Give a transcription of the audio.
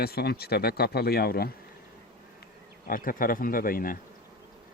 Son çıtada kapalı yavru. Arka tarafında da yine.